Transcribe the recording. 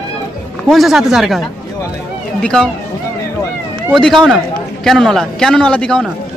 कौन सा 7000 का है? दिखाओ, वो दिखाओ ना। कैनन वाला, कैनन वाला दिखाओ ना।